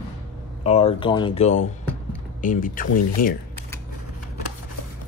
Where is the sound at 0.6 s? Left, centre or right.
Centre.